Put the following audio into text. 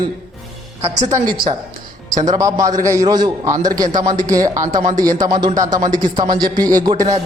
ఖచ్చితంగా ఇచ్చారు. చంద్రబాబు మాదిరిగా ఈరోజు అందరికీ ఎంతమందికి అంతమంది, ఎంతమంది ఉంటే అంతమందికి ఇస్తామని చెప్పి ఎగ్గొట్టిన.